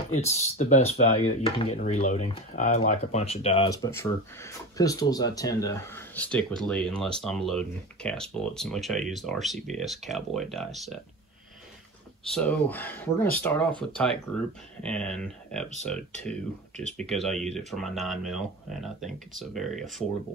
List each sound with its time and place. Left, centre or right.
0.1 s speech: centre
12.3 s speech: centre
16.9 s speech: centre